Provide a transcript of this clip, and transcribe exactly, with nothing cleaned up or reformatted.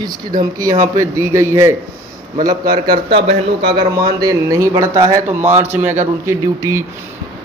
की धमकी यहाँ पे दी गई है। मतलब कार्यकर्ता बहनों का अगर मानदेय नहीं बढ़ता है तो मार्च में अगर उनकी ड्यूटी।